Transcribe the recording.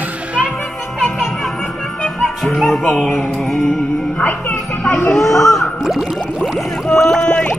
ジャボン。海底世界へ行こう。すごい。